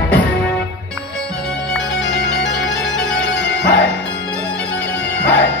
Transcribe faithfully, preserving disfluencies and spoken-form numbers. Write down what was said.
Hey! Hey!